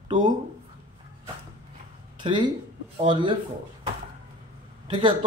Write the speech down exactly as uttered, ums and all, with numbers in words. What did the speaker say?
To, three और ये four, ठीक है। तो।